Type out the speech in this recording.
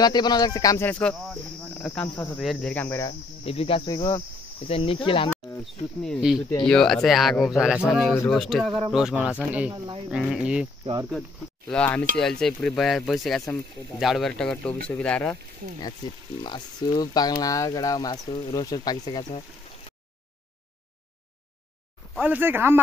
मात्रै बनाउँदा चाहिँ काम छैन यसको, काम छ धेरै धेरै काम गरेर। यो विकास भएको यो चाहिँ निखिल हाम्रो यो चाहिँ आगो जलाएको छन्, यो रोस्ट बनाउँछन्। ए ल हामी चाहिँ अहिले चाहिँ पुरै बसिसकेका छौँ, जाडो भएर टक्क टोपी सोपी लगाएर। यहाँ चाहिँ मासु पाक्न केटा, मासु रोस्ट पाकिसकेको छ। अहिले चाहिँ घाम।